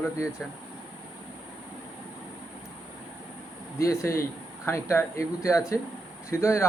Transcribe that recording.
দিয়েছেন। দিয়ে সেই খানিকটা এগুতে আছে, হৃদয়।